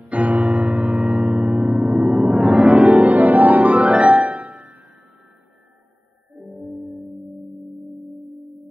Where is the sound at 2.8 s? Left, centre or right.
Right.